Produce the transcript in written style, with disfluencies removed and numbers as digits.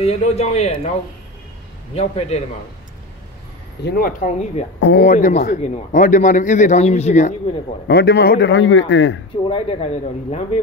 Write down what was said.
ရတော့ကျောင်းရဲ့နောက်မြောက်ဖက်တဲ့ဒီမှာအရင်တော့ထောင်ကြီးဗျ အော်ဒီမှာ အော်ဒီမှာအင်းစိန်ထောင်ကြီးမရှိခင် ကြီးခွေနဲ့ခေါ်တယ် အော်ဒီမှာဟုတ်တယ်ထောင်ကြီးပဲအင်း ဖြိုလိုက်တဲ့ခါကျတော့ဒီလမ်းဘေး။